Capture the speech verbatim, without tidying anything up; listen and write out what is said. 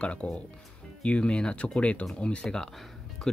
からこう有名なチョコレートのお店が来る。